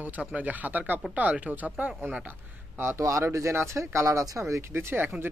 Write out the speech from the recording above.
হচ্ছে আপনার যে হাতার কাপড়টা, আর এটা হচ্ছে আপনার ওনাটা। তো আরও ডিজাইন আছে, কালার আছে, আমি দেখিয়ে দিচ্ছি। এখন।